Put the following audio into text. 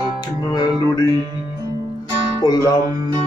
Melodi. Og